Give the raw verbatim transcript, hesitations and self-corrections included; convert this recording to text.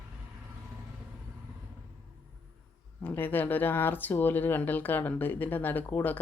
ഇത് കണ്ടോ, ഒരു ആർച്ച് പോലൊരു കണ്ടൽക്കാടുണ്ട്. ഇതിന്റെ നടുക്കൂടൊക്കെ.